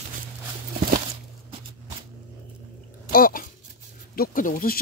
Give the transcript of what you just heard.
あ、どっかで落とし